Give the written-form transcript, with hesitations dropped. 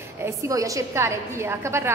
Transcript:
Si voglia cercare di accaparrare.